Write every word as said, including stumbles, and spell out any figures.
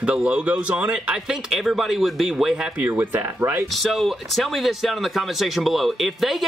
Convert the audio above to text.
the logos on it, I think everybody would be way happier with that, right? So tell me this down in the comment section below. If they